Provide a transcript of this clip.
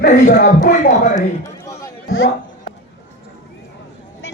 नहीं जनाब, कोई मौका नहीं हुआ।